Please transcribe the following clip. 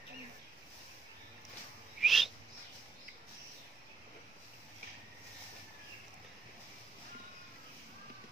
(no speech)